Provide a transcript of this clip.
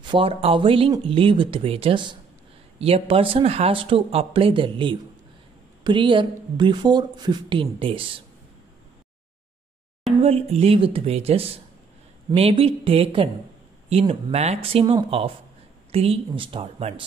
For availing leave with wages, a person has to apply the leave prior before 15 days. Annual leave with wages may be taken in maximum of 3 installments.